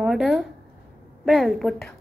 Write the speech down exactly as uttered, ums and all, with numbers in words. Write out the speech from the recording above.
Border, but I will put.